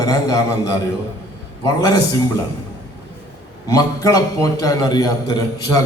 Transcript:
വരാൻ കാരണം എന്താ അറിയോ? വളരെ സിമ്പിളാണ്. മക്കളെ പോറ്റാൻ അറിയാത്ത.